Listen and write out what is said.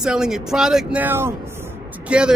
Selling a product now together.